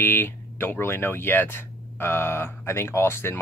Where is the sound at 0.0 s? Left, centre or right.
Left.